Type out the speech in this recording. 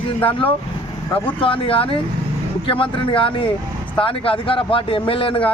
దానిలో ప్రభుత్వాన్ని కానీ, ముఖ్యమంత్రిని కానీ, స్థానిక అధికార పార్టీ ఎమ్మెల్యేని కానీ.